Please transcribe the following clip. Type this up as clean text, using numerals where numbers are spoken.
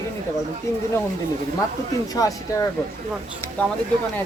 নিতে পারবেন, 3 দিনে হোম ডেলিভারি, মাত্র 380 টাকা করে। তো আমাদের দোকানে।